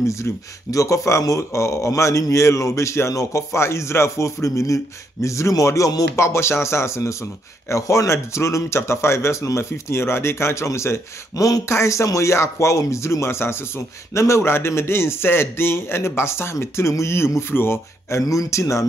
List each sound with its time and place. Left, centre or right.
0.0 s a man's voice: left
18.2 s speech: left